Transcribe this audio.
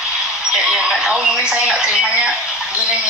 Ya nggak tahu, mungkin saya nggak terimanya gini.